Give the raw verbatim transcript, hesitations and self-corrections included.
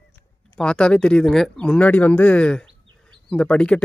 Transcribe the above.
பார்த்தாவே தெரியுதுங்க. முன்னாடி வந்து இந்த படிக்கட்டு.